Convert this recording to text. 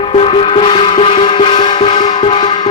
(no speech)